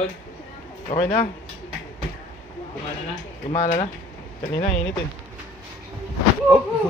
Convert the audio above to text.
Okay na. Gumana na. Gumana na. Kanina init eh. Oh.